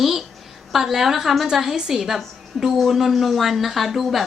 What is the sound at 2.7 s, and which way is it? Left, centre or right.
Speech, centre.